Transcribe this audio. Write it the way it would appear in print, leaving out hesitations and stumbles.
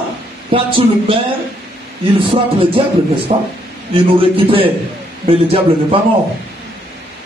Quand il meurt, il frappe le diable, n'est-ce pas? Il nous récupère. Mais le diable n'est pas mort.